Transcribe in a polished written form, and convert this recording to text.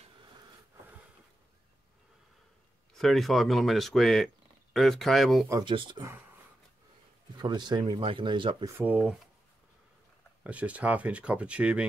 35mm square earth cable. You've probably seen me making these up before. That's just half-inch copper tubing.